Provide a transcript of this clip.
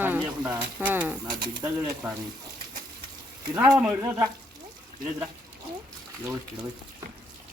పని చేయకుండా నా బిడ్డ చూడే స్వామి. ఇరామా, ఇడరా ఇడరా, 20 20.